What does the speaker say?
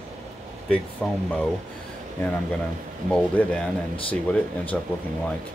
Big Foam Mo, and I'm going to mold it in and see what it ends up looking like.